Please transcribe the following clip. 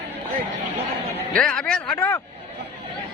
ఏ Abed హటో.